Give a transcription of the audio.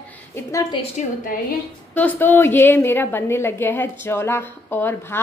इतना टेस्टी होता है ये। दोस्तों ये मेरा बनने लग गया है जौला और भात।